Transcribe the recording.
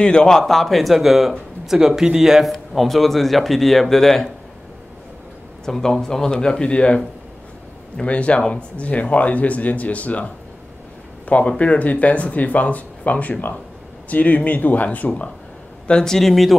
率的话，搭配这个 PDF，我们说过这个叫 PDF，对不对？什么东什么什么叫 PDF？有没有印象？我们之前花了一些时间解释啊，Probability Density Function 嘛，几率密度函数嘛。但是几率密度。